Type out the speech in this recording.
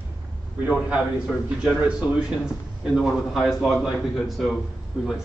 We don't have any sort of degenerate solutions in the one with the highest log likelihood, so we might